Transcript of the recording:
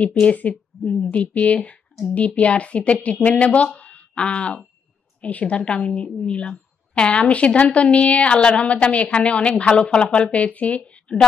ডিপিআরসিতে treatment নেব, এই সিদ্ধান্ত আমি নিলাম। হ্যাঁ, আমি সিদ্ধান্ত নিয়ে আল্লাহর রহমতে আমি এখানে অনেক ভালো ফলাফল পেয়েছি।